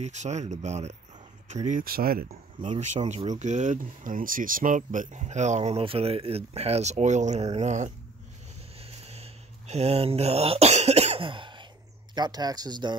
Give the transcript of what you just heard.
Excited about it. Pretty excited. Motor sounds real good. I didn't see it smoke, but hell, I don't know if it has oil in it or not. And got taxes done.